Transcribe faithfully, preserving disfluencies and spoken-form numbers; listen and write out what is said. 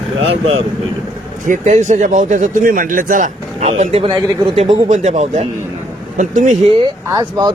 चार दहा रुपये. हे त्या दिवसाच्या पावत्याचं तुम्ही म्हटलं, चला आपण ते पण ॲग्री करू, ते बघू पण त्या पावत्या. पण तुम्ही हे आज पावत्या.